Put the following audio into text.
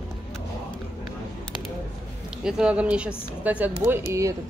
Это надо мне сейчас дать отбой и этот.